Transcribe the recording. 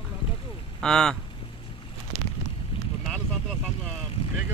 నాలుగు సంవత్సరాల.